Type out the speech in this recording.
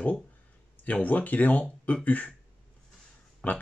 Et on voit qu'il est en EU.